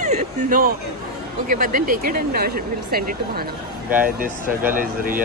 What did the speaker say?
No. Okay, but then take it and we'll send it to Bhana. Guy, this struggle is real.